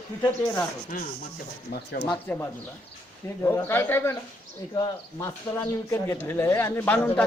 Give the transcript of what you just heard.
तिथे ते राहत होते. मागच्या बाजूला ते घर आता एका मास्तरांनी विकत घेतलेलं आहे आणि बांधून टाक.